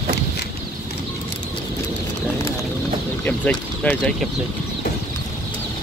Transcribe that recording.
Đấy là giấy kiểm dịch, đây giấy kiểm dịch.